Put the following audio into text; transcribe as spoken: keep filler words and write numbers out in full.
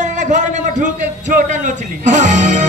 घर में ढूक के छोटा नोचली। हाँ।